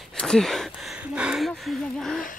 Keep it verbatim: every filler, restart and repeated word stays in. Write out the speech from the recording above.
Il avait la masse, mais il n'y avait rien.